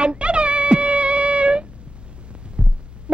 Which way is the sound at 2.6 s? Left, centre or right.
Right.